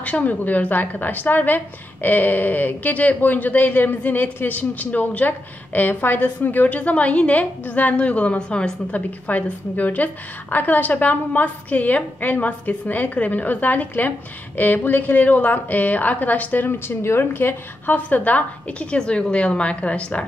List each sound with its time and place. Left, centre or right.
0.0 s a woman's voice: left
9.3 s a woman's voice: left